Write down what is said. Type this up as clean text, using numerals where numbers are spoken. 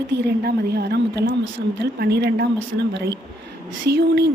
22ஆம் அதிகாரம் 1ஆம் வசனம் முதல் 12ஆம் வசனம் வரை. சீயோனின்.